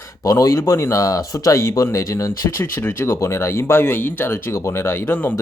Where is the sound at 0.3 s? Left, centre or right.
Left.